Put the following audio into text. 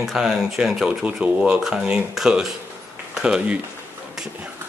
看卷走出主卧，看客浴。